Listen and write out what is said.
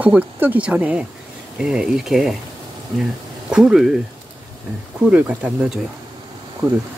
국을 뜨기 전에 이렇게 굴을 갖다 넣어줘요. 굴을.